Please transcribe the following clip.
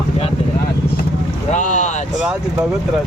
Raj Raj Bhagwat Raj.